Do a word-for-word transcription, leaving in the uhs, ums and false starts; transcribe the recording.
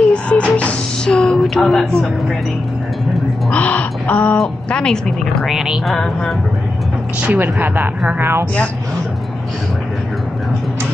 These are so adorable. Oh, that's so pretty. Oh, that makes me think of Granny. Uh-huh. She would have had that in her house. Yep.